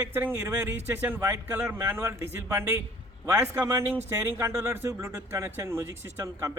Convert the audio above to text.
Manufacturing, 20 registration, white colour, manual, diesel Bandi, voice commanding, steering controllers, Bluetooth connection, music system company.